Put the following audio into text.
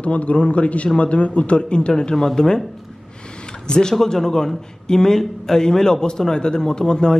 মতামত গ্রহণ করে কিসের মাধ্যমে? উত্তর, ইন্টারনেটের মাধ্যমে। যে সকল জনগণ ইমেল অভ্যস্ত নয় তাদের মতামত নেওয়া হয়।